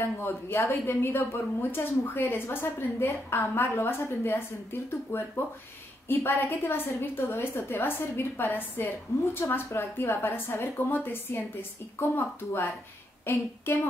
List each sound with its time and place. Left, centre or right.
0.0 s a woman's voice: left